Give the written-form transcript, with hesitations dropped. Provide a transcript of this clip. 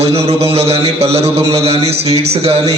భోజనం రూపంలో కానీ, పళ్ళ రూపంలో కానీ, స్వీట్స్ కానీ.